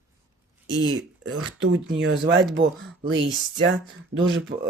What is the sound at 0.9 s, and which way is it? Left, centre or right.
Speech, right.